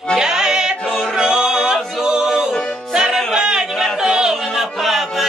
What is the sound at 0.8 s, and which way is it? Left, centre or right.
Choir, centre.